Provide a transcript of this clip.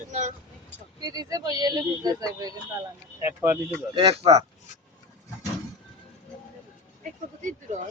না, ফ্রিজে বইলে বুঝা যাবে এগুন বালা না। এক পা দিতে পারবে। এক পা। এক পা।